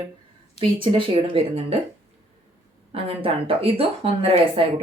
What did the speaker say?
പീച്ചിന്റെ ഷെയ്ഡും വരുന്നുണ്ട്. അങ്ങനത്തെ ആണ് കേട്ടോ. ഇതും 1.5 വയസ്സായ കുട്ടികൾ.